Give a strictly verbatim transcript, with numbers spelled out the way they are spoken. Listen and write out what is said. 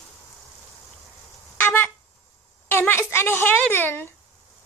Aber Emma ist eine Heldin.